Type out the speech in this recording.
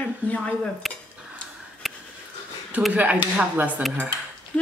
Yeah, I will. To be fair, I do have less than her.